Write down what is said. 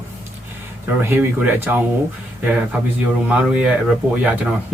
ကျွန်တော်တို့ here we go တဲ့အကြောင်းကိုFabrizio Romano ရဲ့ report အရကျွန်တော်